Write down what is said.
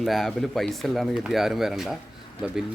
ലാബിൽ പൈസ ഇല്ലാന്ന് കരുതി ആരും വരണ്ട. ബില്ല്.